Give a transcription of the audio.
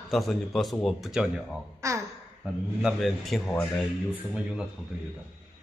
到时候你不要说我不叫你啊。嗯。那边挺好玩的，有什么游乐场都有的。